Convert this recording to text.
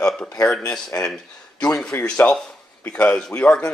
Of preparedness and doing for yourself, because we are going